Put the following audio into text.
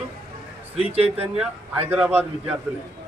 శ్రీ చైతన్య హైదరాబాద్ విద్యార్థులే.